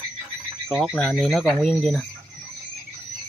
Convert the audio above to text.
Còn ốc nền thì nó còn nguyên vậy nè.